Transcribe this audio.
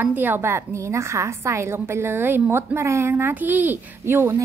เดียวแบบนี้นะคะ ใส่ลงไปเลยมดแมลงนะที่อยู่ใน